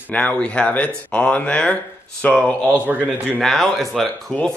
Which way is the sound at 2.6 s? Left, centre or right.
Centre.